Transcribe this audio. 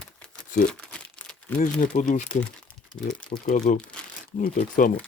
Це нижня подушка, я показував. Ну і так само.